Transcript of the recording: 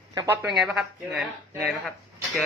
ช่างป๊อปเป็นไงบ้างครับเหนื่อยเหนื่อยไหมครับ เจอ